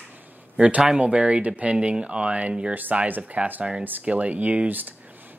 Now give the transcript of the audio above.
Your time will vary depending on your size of cast iron skillet used.